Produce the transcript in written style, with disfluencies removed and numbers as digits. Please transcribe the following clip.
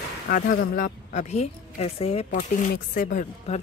आधा गमला अभी ऐसे पॉटिंग मिक्स से भर।